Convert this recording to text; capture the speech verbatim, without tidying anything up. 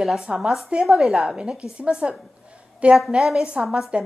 වෙලා සමස්තයම වෙලා වෙන කිසිම දෙයක් නෑ මේ සමස්ත.